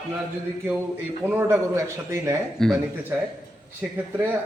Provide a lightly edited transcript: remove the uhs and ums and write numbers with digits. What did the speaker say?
আপনার যদি কেউ এই 15টা গরু একসাথেই নেয় বা নিতে চায়, সেক্ষেত্রে।